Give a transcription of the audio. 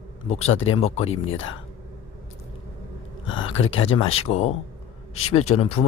목사들의 먹거리입니다. 그렇게 하지 마시고 11조는 부모.